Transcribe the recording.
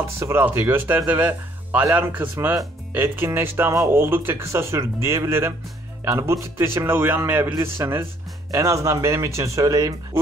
6.06'yı gösterdi ve alarm kısmı etkinleşti ama oldukça kısa sürdü diyebilirim. Yani bu titreşimle uyanmayabilirsiniz. En azından benim için söyleyeyim.